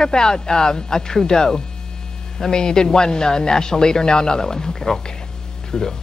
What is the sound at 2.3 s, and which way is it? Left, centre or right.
A man's voice, centre.